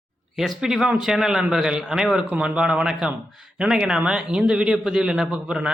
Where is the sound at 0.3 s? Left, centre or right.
Centre.